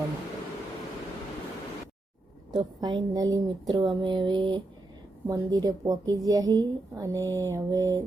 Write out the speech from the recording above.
માટે. તો ફાઇનલી મિત્રો, અમે હવે મંદિરે પહોંચી ગયા છીએ અને હવે.